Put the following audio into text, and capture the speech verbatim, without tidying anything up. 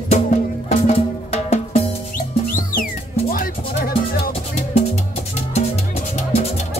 Voy por ese videoclip.